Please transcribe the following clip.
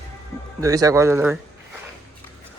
જોઈ શકો છો તમે.